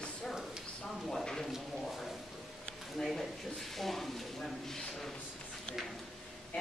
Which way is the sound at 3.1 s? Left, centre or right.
Centre.